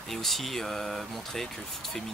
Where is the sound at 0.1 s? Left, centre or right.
Centre.